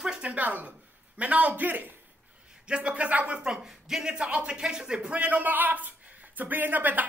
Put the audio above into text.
Christian battler. Man, I don't get it. Just because I went from getting into altercations and preying on my ops to being up at the